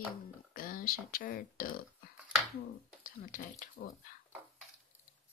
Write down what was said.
第五个是这儿的，哦，怎么摘错了？